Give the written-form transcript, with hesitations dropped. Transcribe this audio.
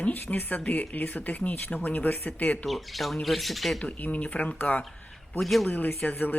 Ботанічні сади Лісотехнічного університету та університету імені Франка поділилися.